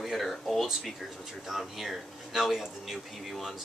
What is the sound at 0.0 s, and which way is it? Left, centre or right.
Speech, centre.